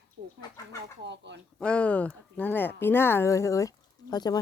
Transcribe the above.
ปลูกให้ของเราพอก่อน เออ นั่นแหละ ปีหน้าเลยเอ้ย เราจะมา